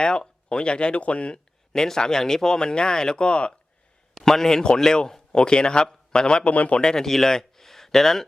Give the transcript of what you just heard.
แล้วผมอยากจะให้ทุกคนเน้น 3 อย่างนี้เพราะว่ามันง่ายแล้วก็ มันเห็นผลเร็วโอเคนะครับมันสามารถประเมินผลได้ทันทีเลย ดังนั้น